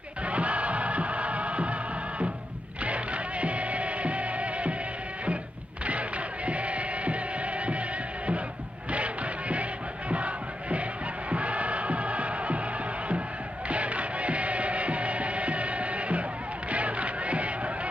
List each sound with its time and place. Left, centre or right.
0.2 s music: right
5.9 s music: right
8.9 s music: right
13.7 s music: right